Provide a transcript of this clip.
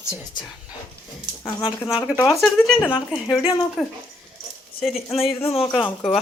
വെച്ചോണ്ട്. ആ, നടക്ക് നടക്ക്, ടോർച്ച് എടുത്തിട്ടുണ്ട്, നടക്ക്. എവിടെയാ നോക്ക്. ശരി, എന്നാൽ ഇരുന്ന് നോക്കാം നമുക്ക്, വാ.